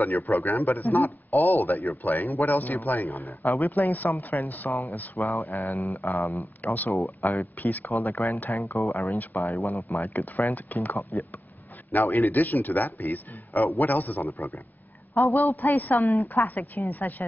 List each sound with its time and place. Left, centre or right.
0.0 s a man's voice: left
3.3 s speech: left
3.6 s a man's voice: left
8.7 s speech: left
9.9 s a man's voice: left
11.0 s speech: left
11.9 s a man's voice: left
15.1 s speech: left
15.5 s a man's voice: left